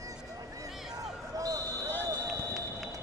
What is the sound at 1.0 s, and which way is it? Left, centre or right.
Basketball bounce, right.